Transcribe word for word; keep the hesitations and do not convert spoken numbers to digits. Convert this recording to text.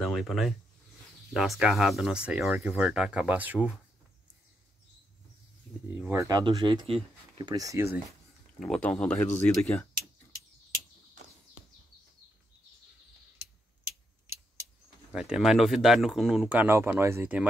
Aí pra nós dar umas carradas nossa aí, a hora que voltar, acabar a chuva. E voltar do jeito que, que precisa aí. O botãozão tá reduzido aqui, ó. Vai ter mais novidade no, no, no canal pra nós aí. Tem mais.